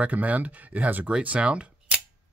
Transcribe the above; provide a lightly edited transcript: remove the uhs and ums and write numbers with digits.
Recommend. It has a great sound.